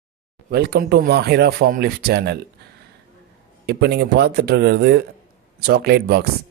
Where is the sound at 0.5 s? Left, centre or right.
Right.